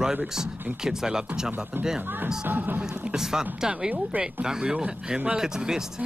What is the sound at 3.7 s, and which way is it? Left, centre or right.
Speech, right.